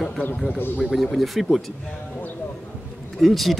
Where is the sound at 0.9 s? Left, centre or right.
Centre.